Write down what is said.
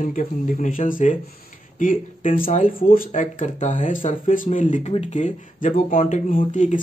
के डेफिनेशन से कि tensile force act करता है सरफेस में लिक्विड के जब वो कांटेक्ट में होती है।